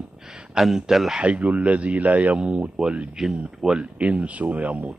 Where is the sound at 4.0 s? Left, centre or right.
Right.